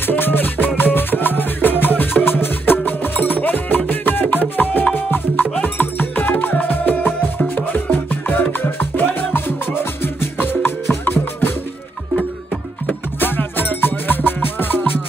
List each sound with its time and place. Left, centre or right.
0.0 s music: left
13.2 s music: left